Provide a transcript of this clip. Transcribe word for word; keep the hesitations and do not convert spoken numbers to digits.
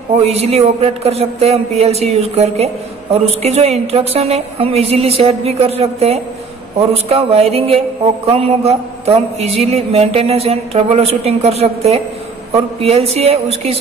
वो easily operate कर सकते हैं हम P L C use करके, और उसकी जो इंस्ट्रक्शन है हम इजीली सेट भी कर सकते हैं, और उसका वायरिंग है वो कम होगा तो हम easily maintenance and trouble shooting कर सकते हैं। और P L C है उसकी।